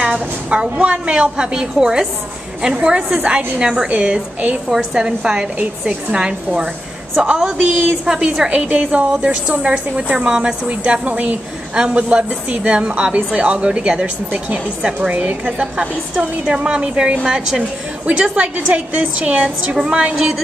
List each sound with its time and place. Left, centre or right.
0.0 s a woman's voice: right
4.6 s a woman's voice: centre
7.6 s a woman's voice: right
8.0 s a woman's voice: centre
8.5 s a woman's voice: right
15.6 s a woman's voice: centre